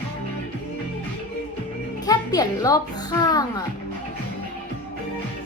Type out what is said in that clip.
แค่เปลี่ยนรอบข้างอะ